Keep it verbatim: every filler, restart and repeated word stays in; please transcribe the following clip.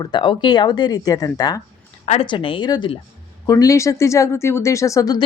ಅವಕ್ಕೆ ಯಾವುದೇ ರೀತಿಯಾದಂಥ ಅಡಚಣೆ ಇರೋದಿಲ್ಲ. ಕುಂಡಲಿ ಶಕ್ತಿ ಜಾಗೃತಿ ಉದ್ದೇಶ ಸದುದ್ದೇಶ.